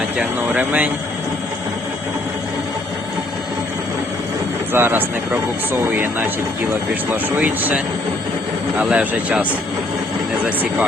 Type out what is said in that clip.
Натягнув ремень. Зараз не пробуксовує, значить, діло пішло швидше, але вже час не засікаю.